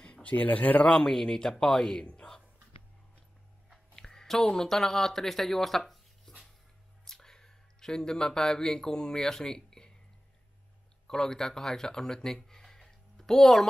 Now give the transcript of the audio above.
Siellä se Rami niitä painaa. Sunnuntaina ajattelin sitä juosta syntymäpäivien kunniassa, niin 38 on nyt, niin puoli.